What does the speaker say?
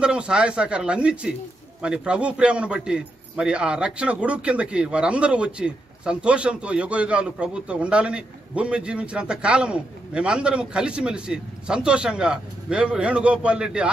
అందరం సహాయ సహకారాలు అందించి మరి ప్రభు ప్రేమను బట్టి మరి ఆ రక్షణ గొడుగు కిందకి వారందరూ వచ్చి సంతోషంతో యుగయుగాలు ప్రభుత్వం ఉండాలని, భూమి మీద జీవించినంత కాలము మేమందరము కలిసిమెలిసి సంతోషంగా వేణుగోపాల్ రెడ్డి.